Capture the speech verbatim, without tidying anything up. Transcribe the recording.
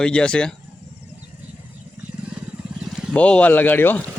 આવી ગયા છે. બહુ વાર લગાડ્યો.